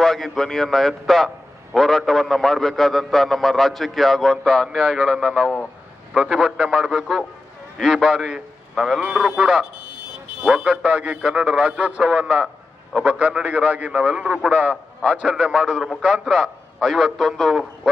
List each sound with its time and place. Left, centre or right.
0.0 s a man's voice: centre
4.7 s a man's voice: centre
6.1 s a man's voice: centre; by 14.8 s right
15.2 s speech: centre
15.9 s a man's voice: centre